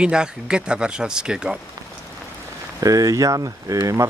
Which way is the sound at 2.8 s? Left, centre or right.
Right.